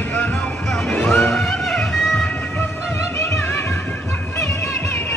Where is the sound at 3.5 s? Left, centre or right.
Left.